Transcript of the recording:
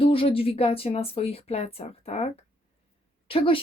Dużo dźwigacie na swoich plecach, tak? Czegoś